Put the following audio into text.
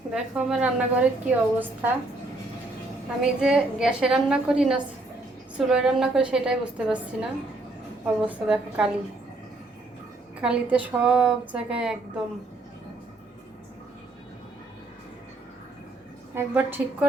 দেখো আমার রান্নাঘরের কি অবস্থা। আমি যে গ্যাসে রান্না করি না চুলোয় রান্না করি সেটাই বুঝতে পারছি না। অবস্থা দেখো, কালিতে সব জায়গায় একদম। একবার ঠিক।